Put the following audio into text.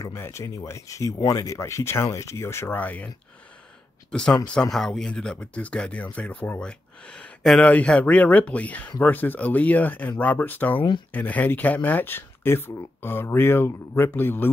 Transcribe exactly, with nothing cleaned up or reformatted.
Match anyway. She wanted it. Like, she challenged Io Shirai, and but some somehow we ended up with this goddamn Fatal four-Way. And uh, you have Rhea Ripley versus Aliyah and Robert Stone in a handicap match. If uh, Rhea Ripley loses,